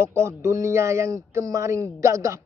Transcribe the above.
Tokoh dunia yang kemarin gagah.